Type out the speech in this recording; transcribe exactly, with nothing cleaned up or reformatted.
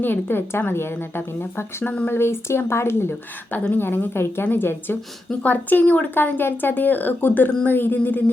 എടുത്ത് വെച്ചാൽ മതിയായിരുന്നു കേട്ടോ. പിന്നെ ഭക്ഷണം നമ്മൾ വേസ്റ്റ് ചെയ്യാൻ പാടില്ലല്ലോ. അപ്പോൾ അതുകൊണ്ട് ഞാനങ്ങ് കഴിക്കാമെന്ന് വിചാരിച്ചു. ഇനി കുറച്ച് കഴിഞ്ഞ് കൊടുക്കാമെന്ന് വിചാരിച്ചാൽ അത് കുതിർന്ന് ഇരുന്നിരുന്ന്.